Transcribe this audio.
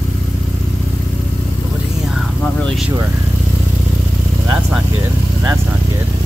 But yeah, I'm not really sure. Well, that's not good, and that's not good.